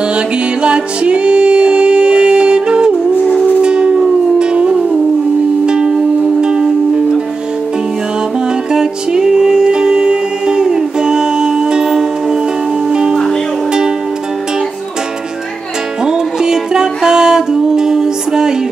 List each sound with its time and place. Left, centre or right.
0.1 s music: right
3.6 s howl: right
4.4 s music: right
8.7 s music: centre
16.1 s music: centre